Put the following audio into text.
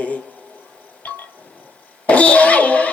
เพียง